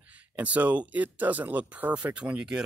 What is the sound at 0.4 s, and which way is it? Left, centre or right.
Speech, centre.